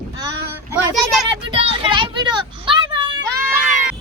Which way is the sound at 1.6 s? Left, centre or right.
Centre.